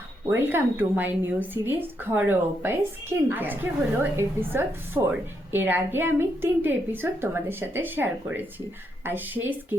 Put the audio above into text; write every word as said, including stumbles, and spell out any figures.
Welcome to my new series ঘরোয়া উপায়ে skin. আজকে হলো এপিসোড ফোর। এর আগে আমি তিনটে এপিসোড তোমাদের সাথে শেয়ার করেছি, আর সেই স্কিন।